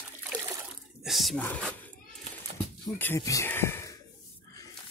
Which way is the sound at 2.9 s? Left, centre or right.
Centre.